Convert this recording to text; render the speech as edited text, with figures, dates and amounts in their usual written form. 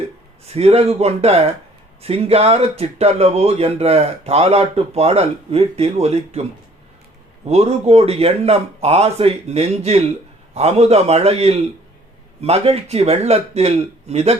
சிறகு கொண்ட சிங்காரச் சிட்டல்லவோ என்ற தாலாட்டு பாடல் வீட்டில் ஒலிக்கும். ஒரு கோடி எண்ணம் ஆசை நெஞ்சில் அமுத மழையில் மகிழ்ச்சி வெள்ளத்தில் மித.